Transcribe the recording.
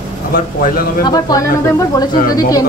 আবার 1 নভেম্বর বলেছেন যদি।